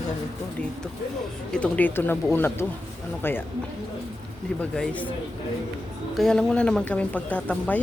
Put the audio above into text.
Ito dito. Itong dito na buo na to. Ano kaya? Di ba, guys? Kaya lang wala naman kaming pagtatambay.